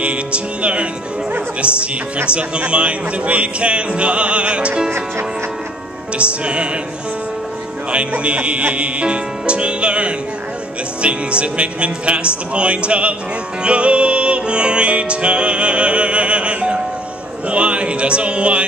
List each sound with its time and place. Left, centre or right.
0.0 s music: right
2.2 s music: right
6.1 s music: right
7.9 s music: right